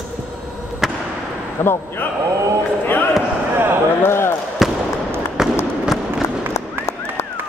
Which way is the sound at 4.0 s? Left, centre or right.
Left.